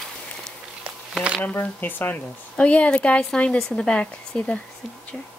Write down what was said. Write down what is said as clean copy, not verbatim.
You remember? He signed this. Oh yeah, the guy signed this in the back. See the signature?